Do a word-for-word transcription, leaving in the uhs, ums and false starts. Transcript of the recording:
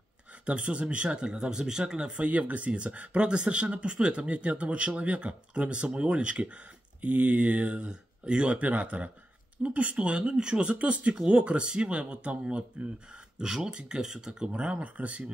Там все замечательно, там замечательное фойе в гостинице. Правда, совершенно пустое, там нет ни одного человека, кроме самой Олечки и ее оператора. Ну, пустое, ну ничего, зато стекло красивое, вот там желтенькое все такое, мрамор красивый.